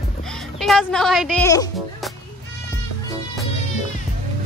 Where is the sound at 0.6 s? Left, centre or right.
Centre.